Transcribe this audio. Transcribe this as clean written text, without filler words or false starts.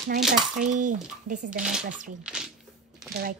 9 plus 3. This is the 9 plus 3. The right.